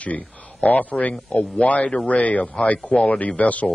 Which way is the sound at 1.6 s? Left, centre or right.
Left.